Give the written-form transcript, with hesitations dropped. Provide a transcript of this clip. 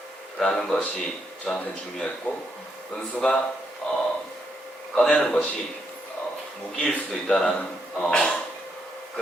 라는 것이 저한테는 중요했고, 은수가 꺼내는 것이 무기일 수도 있다라는.